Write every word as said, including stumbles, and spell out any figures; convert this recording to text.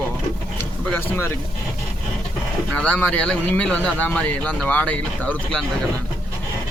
ரொம்ப கஷ்டமாக இருக்குது. நான் அதான் மாதிரி எல்லாம் இனிமேல் வந்து அதான் மாதிரி எல்லாம் அந்த வாடகையில் தவிர்த்துக்கலான்னு இருக்கிறேன் நான்.